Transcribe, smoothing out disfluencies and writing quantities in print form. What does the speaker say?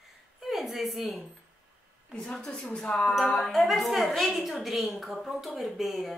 Io penso di sì. Di solito si usa in È perché dolci. Ready to drink, pronto per bere.